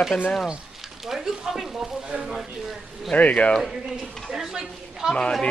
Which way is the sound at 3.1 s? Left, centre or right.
Left.